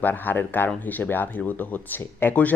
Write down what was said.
হারের কারণ হিসেবে আবির্ভূত হচ্ছে। একই।